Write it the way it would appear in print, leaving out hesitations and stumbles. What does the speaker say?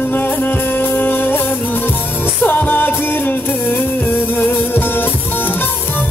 Menem sana güldü mü?